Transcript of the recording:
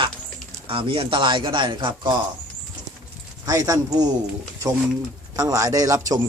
มีอันตรายก็ได้นะครับ ก็ ให้ท่านผู้ชมทั้งหลายได้รับชม